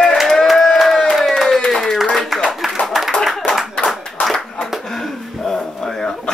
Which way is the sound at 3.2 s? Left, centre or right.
Centre.